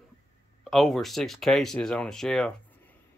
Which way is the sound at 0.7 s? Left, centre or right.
Centre.